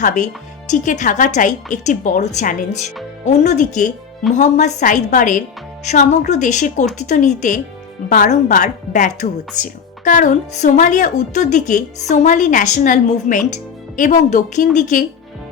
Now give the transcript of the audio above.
ভাবে টিকে থাকাটাই একটি বড় চ্যালেঞ্জ। অন্যদিকে মোহাম্মদ সাইদ বারের সমগ্র দেশে কর্তৃত্ব নিতে বারংবার ব্যর্থ হচ্ছিল, কারণ সোমালিয়া উত্তর দিকে Somali national movement এবং দক্ষিণ দিকে